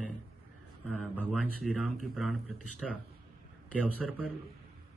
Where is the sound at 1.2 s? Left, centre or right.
Centre.